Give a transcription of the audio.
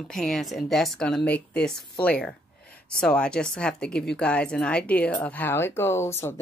Pants, and that's going to make this flare. So I just have to give you guys an idea of how it goes. So.